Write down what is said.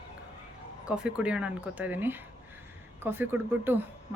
Coffee ಕುಡಿಯೋಣ ಅನ್ಕೋತಾ ಇದ್ದೀನಿ. Coffee ಕುಡಿದ್ಬಿಟ್ಟು.